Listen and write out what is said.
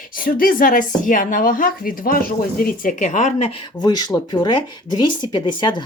Сюди зараз я на вагах відважу, ось дивіться, яке гарне вийшло пюре, 250.